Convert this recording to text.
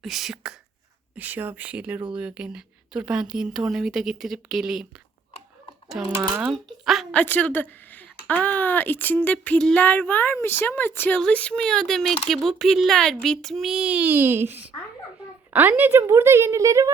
Işık. Işığa bir şeyler oluyor gene. Dur ben yeni tornavida getirip geleyim. Tamam. Ah, açıldı. Aa, içinde piller varmış ama çalışmıyor demek ki bu piller bitmiş. Anneciğim, burada yenileri var.